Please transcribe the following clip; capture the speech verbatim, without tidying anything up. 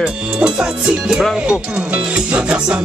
Blanco.